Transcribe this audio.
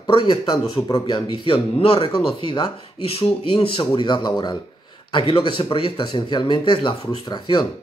Proyectando su propia ambición no reconocida y su inseguridad laboral. Aquí lo que se proyecta esencialmente es la frustración.